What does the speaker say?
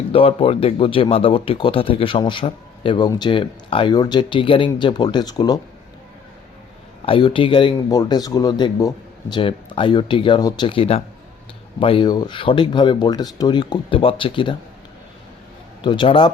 দেওয়ার পর দেখব যে মাদারবোর্ডটি কোথা থেকে সমস্যা এবং যে আইওর যে ট্রিগারিং যে ভোল্টেজগুলো, আইও ট্রিগারিং ভোল্টেজগুলো দেখব যে আইও ট্রিগার হচ্ছে কি না বা আইও সঠিকভাবে ভোল্টেজ তৈরি করতে পারছে কি না। তো যারা